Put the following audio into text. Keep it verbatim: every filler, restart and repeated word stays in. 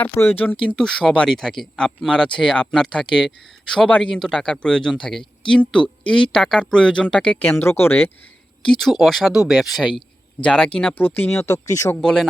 প্রয়োজন কিন্তু সবারই থাকে, আপনার আছে, আপনার থাকে, সবারই কিন্তু টাকার প্রয়োজন থাকে। কিন্তু এই টাকার প্রয়োজনটাকে কেন্দ্র করে কিছু অসাধু ব্যবসায়ী, যারা কিনা প্রতিনিয়ত কৃষক বলেন।